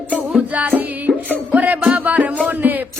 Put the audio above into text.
পূজারি, ওরে বাবার মনে।